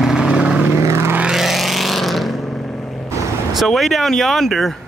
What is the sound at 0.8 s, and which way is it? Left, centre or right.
Vehicle, right.